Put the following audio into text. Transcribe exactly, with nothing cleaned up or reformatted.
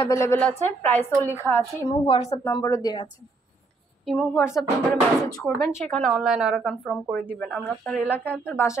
Available আছে, প্রাইসও লেখা আছে, ইমো হোয়াটসঅ্যাপ নাম্বারও দেওয়া আছে। ইমো হোয়াটসঅ্যাপ নাম্বারে মেসেজ করবেন, সেখানে online order confirm করে দিবেন। আমরা আপনার এলাকায় আপনার বাসায়।